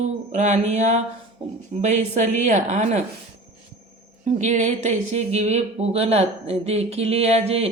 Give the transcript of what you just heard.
राणिया बैसलिया आन. गिळे तैसे गिवे पुगला देखिलिया जे.